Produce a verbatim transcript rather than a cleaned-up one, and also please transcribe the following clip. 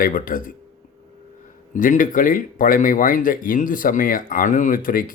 நடைபெற்றது. திண்டுக்கல்லில் பழமை வாய்ந்த இந்து சமய அறநிலையத்துறைக்கு.